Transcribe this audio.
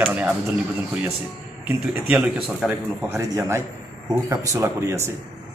কাৰণে আবেদন নিবেদন কৰি আছে, কিন্তু এতিয়ালৈকে চৰকাৰে কোনো সঁহাৰি দিয়া নাই, হুহুকা পিছলা কৰি আছে।